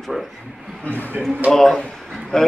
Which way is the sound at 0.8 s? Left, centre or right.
Left.